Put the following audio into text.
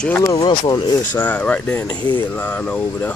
She a little rough on the inside, right there in the headline over there.